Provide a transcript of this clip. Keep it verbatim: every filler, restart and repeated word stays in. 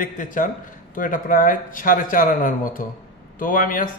দেখতে চান তো এটা প্রায় সাড়ে চার আনার মতো। তো আমি আজকে।